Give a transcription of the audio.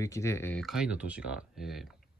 撃で、下位の都市が、